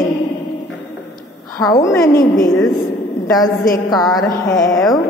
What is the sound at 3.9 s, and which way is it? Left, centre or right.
Music, centre.